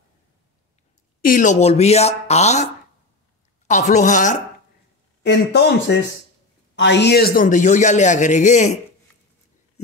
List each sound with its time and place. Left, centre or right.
1.2 s a man's voice: left
5.2 s a man's voice: left